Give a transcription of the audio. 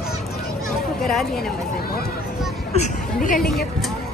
आपको करा दिया ना मज़े को, हम भी कर लेंगे।